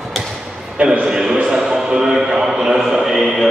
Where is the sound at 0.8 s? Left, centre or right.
Centre.